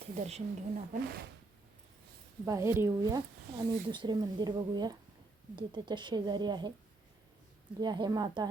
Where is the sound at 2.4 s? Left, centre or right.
Centre.